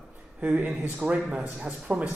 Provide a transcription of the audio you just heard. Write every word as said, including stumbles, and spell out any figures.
who in his great mercy has promised